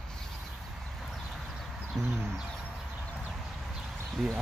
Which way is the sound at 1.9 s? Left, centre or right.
Centre.